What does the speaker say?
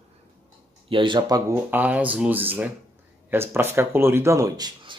E aí já apagou as luzes, né? É para ficar colorido à noite.